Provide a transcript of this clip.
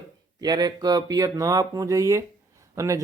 ત્યારે એક પિયત ન આપવું જોઈએ. અને